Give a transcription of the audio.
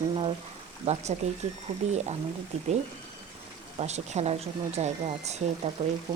আপনার বাচ্চাদেরকে খুবই আনন্দ দিবে। পাশে খেলার জন্য জায়গা আছে, তারপরে এরকম।